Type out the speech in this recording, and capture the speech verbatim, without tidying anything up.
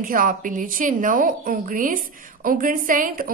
સંખ્યા આપેલી છે નવ, ઓગણીસ, ઓગણસાઠ.